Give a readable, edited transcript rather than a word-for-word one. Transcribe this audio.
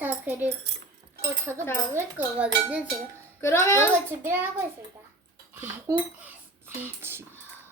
자, 그리고 저도 자. 먹을 거거든요. 지금 그러면 먹을 준비를 하고 있습니다. 그리고 김치.